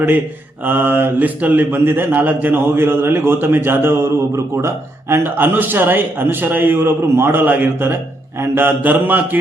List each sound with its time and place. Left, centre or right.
0.6 s speech: right